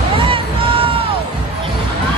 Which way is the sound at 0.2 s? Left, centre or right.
Centre.